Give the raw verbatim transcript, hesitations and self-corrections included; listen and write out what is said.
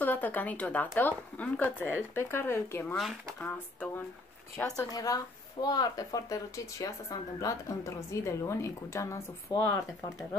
Odată ca niciodată, un cățel pe care îl chema Aston. Și Aston era foarte, foarte răcit și asta s-a întâmplat într-o zi de luni, îi curgea nasul foarte, foarte rău.